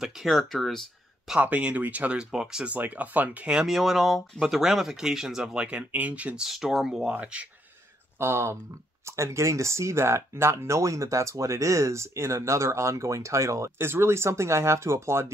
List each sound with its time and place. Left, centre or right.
0.0 s speech: centre
1.4 s speech: right
2.1 s speech: centre
2.7 s speech: right
3.6 s speech: centre; by 6.4 s right
6.4 s speech: centre
7.1 s speech: right
8.2 s speech: right
13.7 s speech: right